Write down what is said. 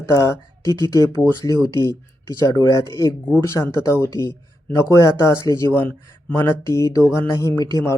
ती तिथे पोहोचली होती. तिच्या डोळ्यात एक गूढ शांतता होती. "नकोय आता असले जीवन," म्हणत ती दोघांनाही मिठी मारून.